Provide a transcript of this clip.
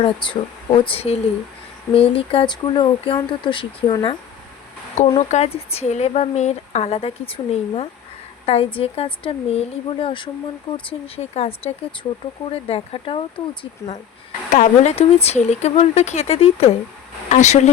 করাচ্ছ, ও ছেলে, মেয়েলি কাজগুলো ওকে অন্তত শিখিও না। কোনো কাজ ছেলে বা মেয়ের আলাদা কিছু নেই মা। তাই যে কাজটা মেয়েলি বলে অসম্মান করছেন সেই কাজটাকে ছোট করে দেখাটাও তো উচিত নয়। তা বলে তুমি ছেলেকে বলবে খেতে দিতে? আসলে।